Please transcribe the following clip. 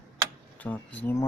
Так, знімаю.